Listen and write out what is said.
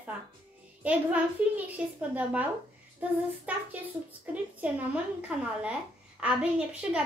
Jak Wam filmik się spodobał, to zostawcie subskrypcję na moim kanale, aby nie przegapić.